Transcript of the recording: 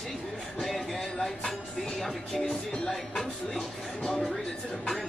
Laying game like 2D, I been kicking shit like Bruce Lee. Margarita to the brim.